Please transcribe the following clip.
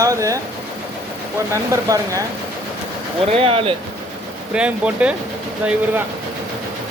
அதாவது ஒரு நண்பர் பாருங்கள், ஒரே ஆள் ஃப்ரேம் போட்டு இவர் தான்.